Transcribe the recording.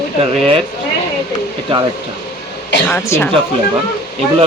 এটা রেড, এটা আরেকটা। আচ্ছা, তিনটা ফ্লেভার এগুলো।